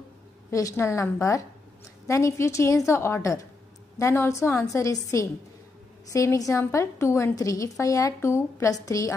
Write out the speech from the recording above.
rational number, then if you change the order, then also answer is same. Same example, 2 and 3. If I add 2 plus 3,